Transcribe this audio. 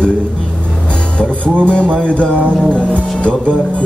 Парфуми Майдану, то.